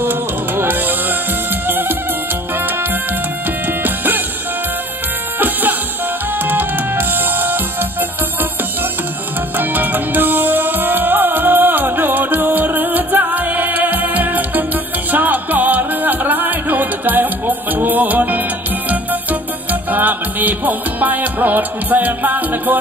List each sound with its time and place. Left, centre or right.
0.0 s music: right
3.6 s music: right
5.4 s music: right
9.6 s music: right
19.7 s music: right